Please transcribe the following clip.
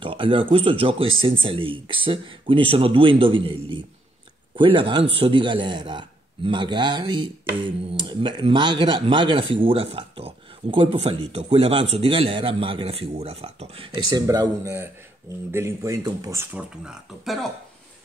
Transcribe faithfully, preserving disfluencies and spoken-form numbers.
Allora, questo gioco è senza le X, quindi sono due indovinelli. Quell'avanzo di galera, magari ehm, magra, magra figura fatto. Un colpo fallito, quell'avanzo di galera, magra figura fatto. E sembra un, un delinquente un po' sfortunato, però.